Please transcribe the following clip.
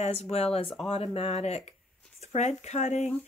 As well as automatic thread cutting.